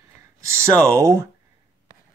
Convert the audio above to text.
So